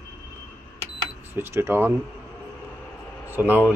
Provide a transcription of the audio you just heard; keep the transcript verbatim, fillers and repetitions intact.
Switched it on. So now.